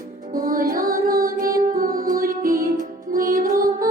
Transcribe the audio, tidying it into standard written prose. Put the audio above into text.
Кольорові кульки ми в руках.